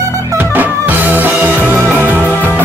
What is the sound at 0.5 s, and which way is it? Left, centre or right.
Music, right.